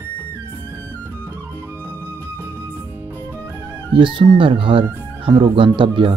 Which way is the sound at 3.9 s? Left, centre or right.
Right.